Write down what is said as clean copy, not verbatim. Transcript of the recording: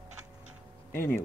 Anyway.